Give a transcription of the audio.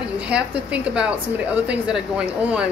You have to think about some of the other things that are going on.